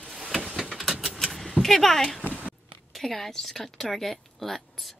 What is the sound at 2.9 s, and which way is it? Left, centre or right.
Speech, centre.